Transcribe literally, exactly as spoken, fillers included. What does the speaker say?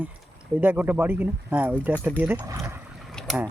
ওই দেখ ওটা বাড়ি কিনা। হ্যাঁ, ওইটা একটা দিয়ে দে। হ্যাঁ।